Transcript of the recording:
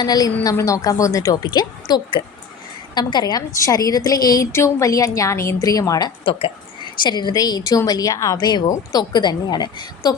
ഇന്ന് നമ്മൾ നോക്കാൻ പോകുന്ന ടോപ്പിക്ക് ത്വക്ക്. നമുക്കറിയാം, ശരീരത്തിലെ ഏറ്റവും വലിയ ജ്ഞാനേന്ദ്രിയമാണ് ത്വക്ക്. ശരീരത്തിലെ ഏറ്റവും വലിയ അവയവവും ത്വക്ക് തന്നെയാണ്.